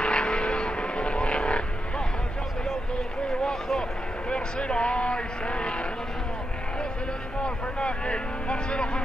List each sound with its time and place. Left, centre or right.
0.0 s vehicle: left
4.3 s speech: left
7.4 s speech: left